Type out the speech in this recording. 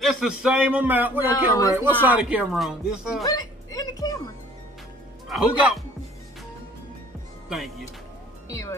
It's the same amount. Where the camera at? What side of the camera on? This side? Put it in the camera. Who got? Thank you. Anyway.